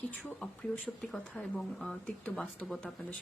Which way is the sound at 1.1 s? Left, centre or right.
Centre.